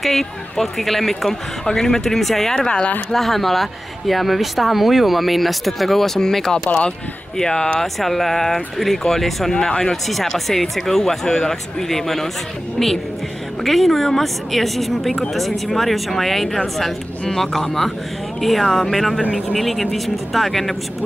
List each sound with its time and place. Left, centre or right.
0.0 s speech: centre
3.1 s speech: centre
7.8 s speech: centre
10.0 s speech: centre